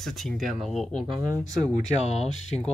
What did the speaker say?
是停电了，我刚刚睡午觉，然后醒过。